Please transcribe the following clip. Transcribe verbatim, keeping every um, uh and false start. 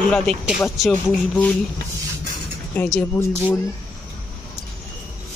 তোমরা দেখতে পাচ্ছ বুলবুল, এই যে বুলবুল।